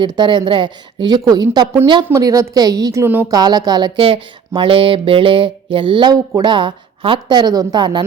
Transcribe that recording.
ಇರ್ತಾರೆ ಅಂದರೆ ನಿಜಕ್ಕೂ ಇಂಥ ಪುಣ್ಯಾತ್ಮರು ಇರೋದಕ್ಕೆ ಈಗಲೂ ಕಾಲ ಕಾಲಕ್ಕೆ ಮಳೆ ಬೆಳೆ ಎಲ್ಲವೂ ಕೂಡ ಆಗ್ತಾ ಇರೋದು ಅಂತ ನನ್ನ.